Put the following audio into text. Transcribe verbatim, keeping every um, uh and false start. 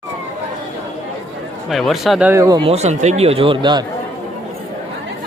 ભાઈ, વરસાદ આવે એવો મોસમ થઈ ગયો જોરદાર.